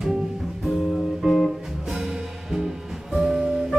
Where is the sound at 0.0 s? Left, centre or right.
Centre.